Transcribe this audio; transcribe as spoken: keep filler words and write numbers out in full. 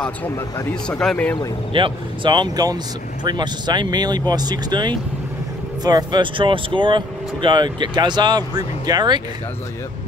Uh, Tom, that, that is. So go Manly. Yep. So I'm going pretty much the same. Manly by sixteen. For our first try scorer, we'll go get Gaza, Reuben Garrick. Yeah, Gaza, yep.